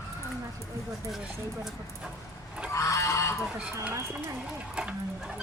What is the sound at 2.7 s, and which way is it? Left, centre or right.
Goose, left.